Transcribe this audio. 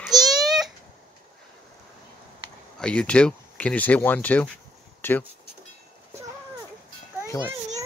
Are you two? Can you say 1, 2? 2? Come on.